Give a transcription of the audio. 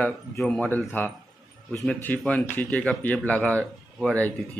जो मॉडल था उसमें 3.3K का PF लगा हुआ रहती थी।